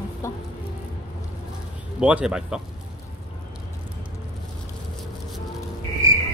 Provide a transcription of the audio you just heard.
맛있어? 뭐가 제일 맛있어?